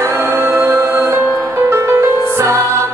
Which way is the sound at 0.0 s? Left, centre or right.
Right.